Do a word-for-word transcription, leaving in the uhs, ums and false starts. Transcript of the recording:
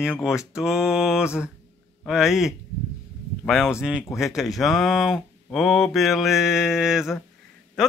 Gostoso. Olha aí. Baiãozinho com requeijão. Ô, beleza. Então